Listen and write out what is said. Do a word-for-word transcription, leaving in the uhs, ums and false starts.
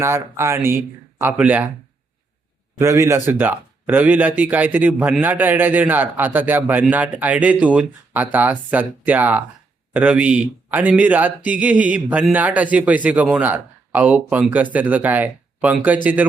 आणि आपल्या रवीला सुद्धा. रवीला ती काहीतरी भन्नाट आयडिया देणार. आता त्या भन्नाट आयडियातून आता सत्या, रवी आणि मीरा तिघेही भन्नाट असे पैसे कमवणार. अहो, पंकज तर काय, पंकजचे तर.